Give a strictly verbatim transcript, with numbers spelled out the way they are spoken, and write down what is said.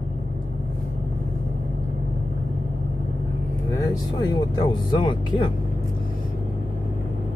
É isso aí, um hotelzão aqui, ó.